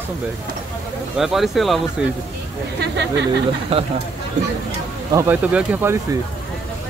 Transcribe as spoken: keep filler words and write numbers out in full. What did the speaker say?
Berg. Vai aparecer lá vocês. Beleza. O rapaz também aqui aparecer.